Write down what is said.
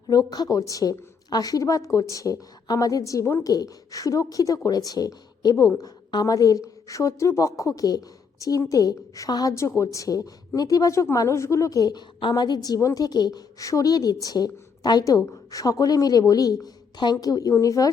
রক্ষা করছে, আশীর্বাদ করছে, আমাদের জীবনকে সুরক্ষিত করেছে এবং আমাদের শত্রুপক্ষকে চিনতে সাহায্য করছে, নেতিবাচক মানুষগুলোকে আমাদের জীবন থেকে সরিয়ে দিচ্ছে। তাই তো সকলে মিলে বলি, thank you universe.